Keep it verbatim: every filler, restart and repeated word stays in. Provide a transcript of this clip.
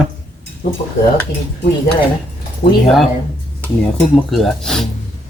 ซุปมะเขือกินคุยก็อะไรนะคุยก็อะไรนะ เหนียวซุปมะเขือ